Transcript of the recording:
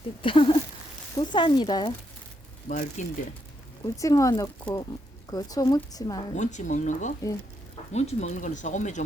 됐다. 부산이라요. 말긴데. 오징어 넣고 그 초무침 말. 몬치 먹는 거? 예. 몬치 먹는 거는 소금에 좀.